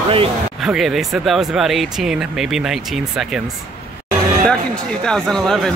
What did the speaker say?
Ready. Okay, they said that was about 18, maybe 19 seconds. Back in 2011,